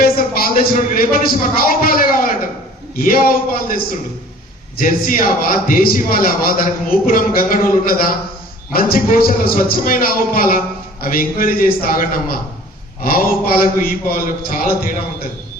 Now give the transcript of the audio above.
Sir పాలు తెచ్చినట్టు రేపటి నుంచి మాకు ఆవు పాలే కావాలంటారు. ఏ ఆవు పాలు తెస్తుండు? జెర్సీ ఆవా, దేశీ ఆవా, దానికి మూపురం గంగడోలు ఉన్నదా, మంచి గోశాల స్వచ్ఛమైన ఆవు పాల? అవి ఎంక్వైరీ చేసి తాగండి అమ్మా. ఆవు పాలకు ఈ పాలకు చాలా తేడా ఉంటది.